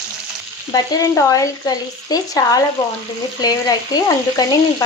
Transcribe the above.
Butter and oil కలిస్తే చాలా బాగుంటుంది ఫ్లేవర్ అయితే, అందుకని నేను.